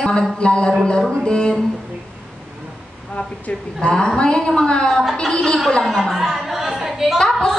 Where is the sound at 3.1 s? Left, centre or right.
Left.